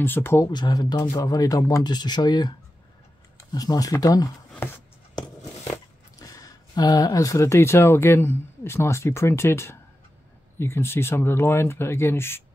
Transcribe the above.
Support, which I haven't done, but I've only done one just to show you. That's nicely done. As for the detail, again, it's nicely printed. You can see some of the lines, but again, it's